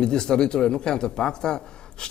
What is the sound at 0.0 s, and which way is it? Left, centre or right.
Speech, left.